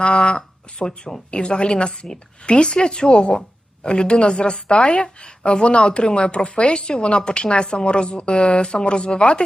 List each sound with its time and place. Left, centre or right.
0.0 s a woman's voice: left